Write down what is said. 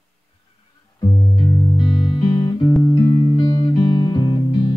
(no speech)